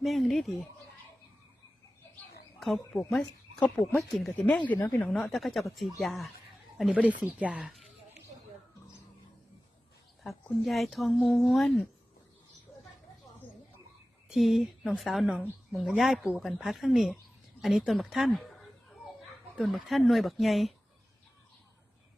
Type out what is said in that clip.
แมงดีดี เขาปลูกมากินก็สิแมงสิเนาะพี่น้องเนาะแต่เขาเจ้าก็ฉีดยา อันนี้บ่ได้ฉีดยา ผักคุณยายทองม้วน ที่น้องสาวน้องมึงก็ย้ายปลูกกันผักทั้งนี้ อันนี้ต้นบักท่าน ต้นบักท่านหน่วยบักใหญ่